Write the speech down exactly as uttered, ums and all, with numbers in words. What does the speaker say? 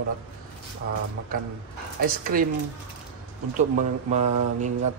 Orang uh, makan aiskrim untuk mengingat.